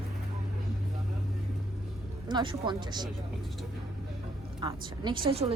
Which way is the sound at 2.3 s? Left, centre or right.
Centre.